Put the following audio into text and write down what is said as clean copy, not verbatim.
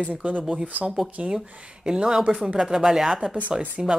Vez em quando eu borrifo só um pouquinho. Ele não é um perfume para trabalhar, tá, pessoal? E sim.